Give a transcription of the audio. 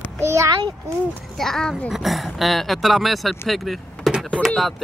Y hay un tablet. Esta es la mesa, el picnic, el portátil.